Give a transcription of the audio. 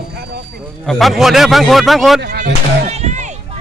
เอาฟังโค้ชเด้อ ฟังโค้ช ฟังโค้ช